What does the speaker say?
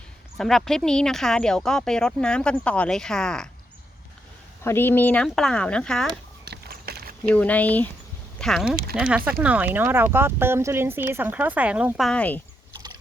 สำหรับคลิปนี้นะคะ เดี๋ยวก็ไปรดน้ำกันต่อเลยค่ะ พอดีมีน้ำเปล่านะคะ อยู่ใน ถังนะคะ สักหน่อยเนาะเราก็เติมจุลินทรีย์สังเคราะห์แสงลงไป